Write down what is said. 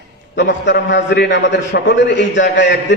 তো মুহতারাম হাজরিন, আমাদের সকলের এই জায়গায় একদিন।